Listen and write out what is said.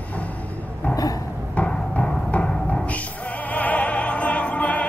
Ще не вмерла.